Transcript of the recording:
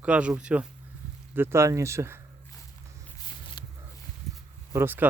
Покажу все детальніше. Розкажу.